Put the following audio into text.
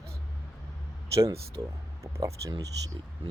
Często, poprawcie mi,